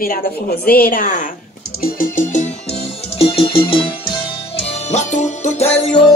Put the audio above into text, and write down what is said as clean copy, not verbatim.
Virada forrozeira. Matuto interior.